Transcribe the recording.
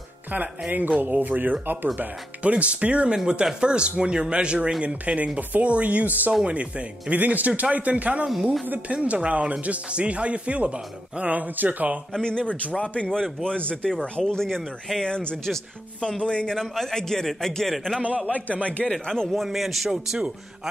kind of angle over your upper back. But experiment with that first when you're measuring and pinning before you sew anything. If you think it's too tight, then kind of move the pins around and just see how you feel about them. I don't know, it's your call. I mean, they were dropping what it was that they were holding in their hands and just fumbling, and I get it, I get it. And I'm a lot like them, I get it. I'm a one-man show too.